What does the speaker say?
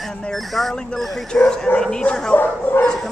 And they're darling little creatures, and they need your help. So come.